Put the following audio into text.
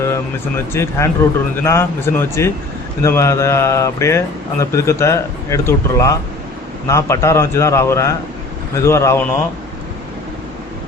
Machine வச்சு, hand root இருந்துச்சுன்னா machine வச்சு இந்த அதை அப்படியே அந்த பிதுக்கத்தை எடுத்து விட்டுறலாம். நான் பட்டாரம் வச்சு தான் ராவுறேன். மெதுவாக ராவணும்.